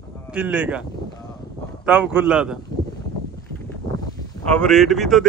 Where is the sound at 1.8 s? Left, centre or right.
Centre.